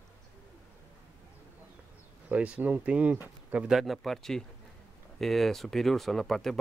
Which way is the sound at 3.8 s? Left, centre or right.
Centre.